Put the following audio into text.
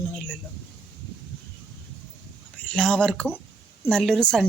ഒന്നുമില്ലല്ലോ. അപ്പോൾ എല്ലാവർക്കും നല്ലൊരു.